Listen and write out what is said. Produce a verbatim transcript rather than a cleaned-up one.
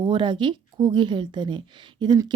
ಜೋರಾಗಿ ಕೂಗಿ ಹೇಳ್ತಾನೆ. ಇದನ್ನು.